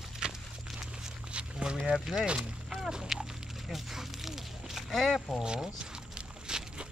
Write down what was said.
What do we have today? Apples. Apples.